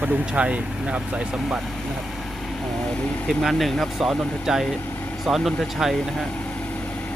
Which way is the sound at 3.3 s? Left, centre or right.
Centre.